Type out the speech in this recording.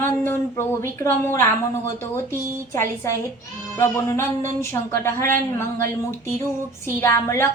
নন্দন প্রভু বিক্রম রামনুগত অতি চালিসা হেত প্রবণ নন্দন সংকটহরণ মঙ্গল মূর্তি রূপ শ্রীরাম।